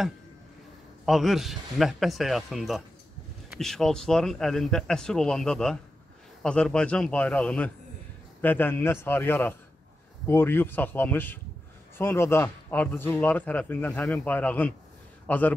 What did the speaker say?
Ağır məhbəs həyatında işğalçıların əlində əsir olanda da Azərbaycan bayrağını bədəninə sarıyaraq qoruyub saxlamış, sonra da ardıcılları tərəfindən həmin bayrağın Azərbaycan